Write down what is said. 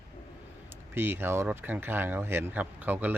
พี่เขารถข้างๆเขาเห็นครับเขาก็เลย